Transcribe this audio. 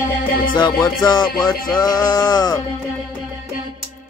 What's up? What's up? What's up?